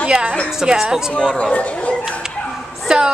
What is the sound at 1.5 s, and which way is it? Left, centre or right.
Speech, left.